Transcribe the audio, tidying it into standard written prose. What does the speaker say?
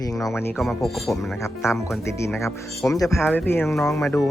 พี่น้องวันนี้ก็มาพบกับผมนะครับตั้มคนติดดินนะครับ ผมจะพาพี่ๆน้องๆมาดู